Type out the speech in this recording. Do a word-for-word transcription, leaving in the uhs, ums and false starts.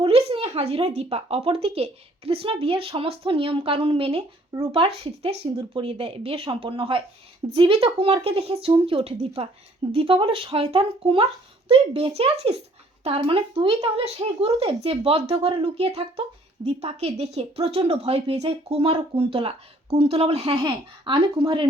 Police নিয়ে হাজির হয় দীপা। অপরদিকে কৃষ্ণ বিয়ের সমস্ত নিয়মকানুন মেনে রূপার স্মৃতিতে সিঁদুর পরিয়ে দেয়। বিয়ে সম্পন্ন হয়। জীবিত কুমারকে দেখে চমকে ওঠে দীপা। দীপা বলে, শয়তান কুমার, তুই বেঁচে আছিস? তার মানে তুই তাহলে সেই গুরুদেব যে বদ্ধ ঘরে লুকিয়ে থাকতো। দীপাকে দেখে প্রচণ্ড ভয় পেয়ে যায় কুমার ও কুন্তলা। কুন্তলা বলে, হ্যাঁ হ্যাঁ, আমি কুমারের।